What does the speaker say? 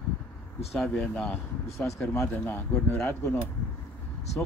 Jugoslavije, Jugoslovanske armade na Gornjo Radgono, smo.